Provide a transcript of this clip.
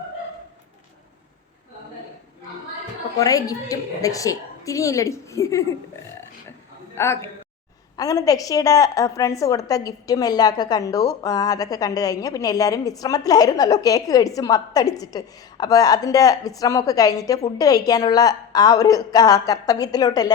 അപ്പോൾ കുറേ ഗിഫ്റ്റും ദക്ഷയും തിരിഞ്ഞില്ലടി. ഓക്കെ. അങ്ങനെ ദക്ഷയുടെ ഫ്രണ്ട്സ് കൊടുത്ത ഗിഫ്റ്റും എല്ലാം ഒക്കെ കണ്ടു. അതൊക്കെ കണ്ടു കഴിഞ്ഞ് പിന്നെ എല്ലാവരും വിശ്രമത്തിലായിരുന്നല്ലോ, കേക്ക് കഴിച്ച് മത്തടിച്ചിട്ട്. അപ്പോൾ അതിന്റെ വിശ്രമമൊക്കെ കഴിഞ്ഞിട്ട് ഫുഡ് കഴിക്കാനുള്ള ആ ഒരു കർത്തവ്യത്തിലോട്ട്.